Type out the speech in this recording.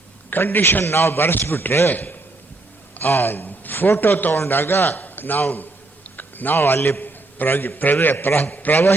Condition ನಾವು ಬರೆಸ್ಬಿಟ್ರೆ, ಆ photo ತಗೊಂಡಾಗ ನಾವು ಅಲ್ಲಿ ಪ್ರವಹಿಸಿ.